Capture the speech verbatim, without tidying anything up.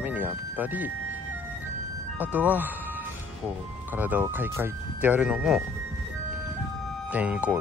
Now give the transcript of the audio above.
めにやったり、あとはこう体をカイカイってやるのも転移行